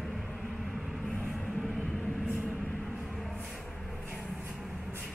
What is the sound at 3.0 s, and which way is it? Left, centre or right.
Music, centre.